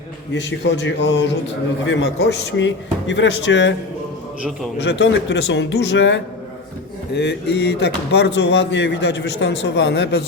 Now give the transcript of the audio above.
Jeśli chodzi o rzut dwiema kośćmi i wreszcie żetony, które są duże i tak bardzo ładnie widać wysztancowane, bez